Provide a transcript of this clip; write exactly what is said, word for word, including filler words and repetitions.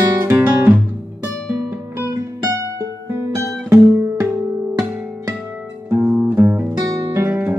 (no speech)